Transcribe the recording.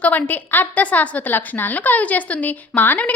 వంటి అర్ధ శాశ్వత లక్షణాలను కలుగజేస్తుంది. మానవుని.